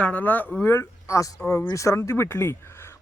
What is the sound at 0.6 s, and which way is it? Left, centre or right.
Speech, left.